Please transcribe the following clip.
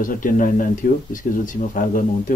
1099 थियो, स्केड्युल सीमा फाइल गर्नुहुन्थ्यो।